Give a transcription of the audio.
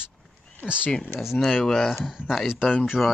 Assume there's no, that is bone dry.